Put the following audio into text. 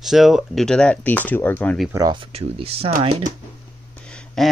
So, due to that, these two are going to be put off to the side.